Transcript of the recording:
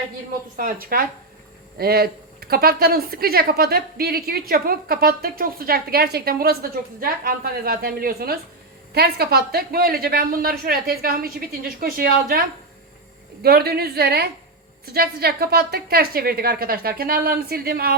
20-30 tane çıkar. Kapaklarını sıkıca kapatıp 1 2 3 yapıp kapattık. Çok sıcaktı gerçekten. Burası da çok sıcak. Antalya zaten biliyorsunuz. Ters kapattık. Böylece ben bunları şuraya tezgahımın işi bitince şu köşeye alacağım. Gördüğünüz üzere sıcak sıcak kapattık. Ters çevirdik arkadaşlar. Kenarlarını sildim.